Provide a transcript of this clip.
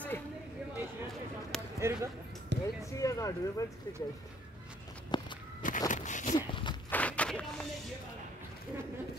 HCA card, women's cricket.